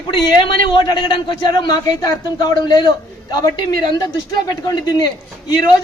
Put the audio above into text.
ఇప్పుడు ఏమని ఓటు అడగడానికి వచ్చారో మాకైతే అర్థం కావడం లేదు. కాబట్టి మీరంతా దృష్టిలో పెట్టుకోండి దీన్ని. ఈ రోజు.